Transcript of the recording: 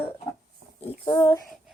이거.